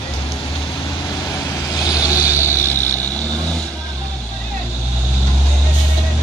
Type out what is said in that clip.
(no speech)